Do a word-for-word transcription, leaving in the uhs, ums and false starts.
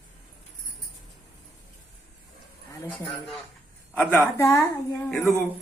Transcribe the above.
ఆలోచన. అద్దా? అద్దా అయ్యా. ఎందుకు?